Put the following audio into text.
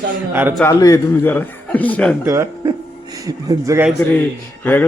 अरे चालू आहे, तुम्ही जरा शांत व्हा. त्यांचं काहीतरी वेगळं.